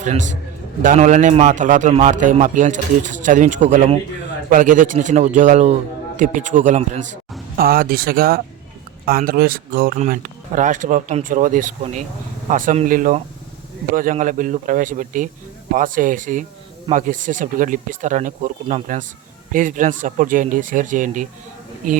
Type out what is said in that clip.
Friends. దానివల్లనే మా తలరాతలు మారుతాయి, మా పిల్లల్ని చదివించుకోగలము, వాళ్ళకి ఏదో చిన్న చిన్న ఉద్యోగాలు తెప్పించుకోగలం ఫ్రెండ్స్. ఆ దిశగా ఆంధ్రప్రదేశ్ గవర్నమెంట్, రాష్ట్ర ప్రభుత్వం చొరవ తీసుకొని అసెంబ్లీలో బుడగజంగాల బిల్లు ప్రవేశపెట్టి పాస్ చేసి మాకు ఎస్సీ సర్టిఫికేట్లు ఇప్పిస్తారని కోరుకుంటున్నాం friends. Please friends, support చేయండి, షేర్ చేయండి. ఈ.